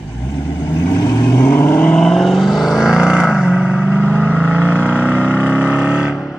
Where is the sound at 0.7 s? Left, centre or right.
Left.